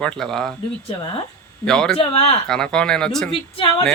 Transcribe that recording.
నువ్వు ఇచ్చావా? ఎవరు? ఇచ్చావా? కనకం, నేను వచ్చింది. నువ్వు ఇచ్చావా?